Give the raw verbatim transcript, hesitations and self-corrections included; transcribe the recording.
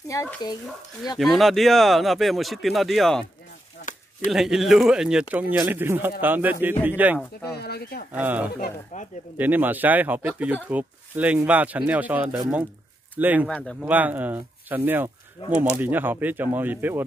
Giờ muốn nó đi à, nó bây giờ một xí tiền nó đi à. Ít lên ít lú anh nhớ trong nhà lên từ nó tao để chế tí danh à. Thế nên mà sai họ biết từ YouTube lên va channel cho đỡ mong lên va ờ channel mua món gì nhá họ biết cho món gì biết.